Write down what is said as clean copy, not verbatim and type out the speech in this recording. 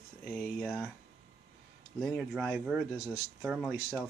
A linear driver. This is thermally self.